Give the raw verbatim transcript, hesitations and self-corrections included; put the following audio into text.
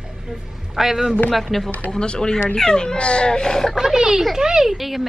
Oh ja, we hebben een Bumba knuffel gekocht, want dat is Olly haar lievelings. Olly, kijk! Ik heb mijn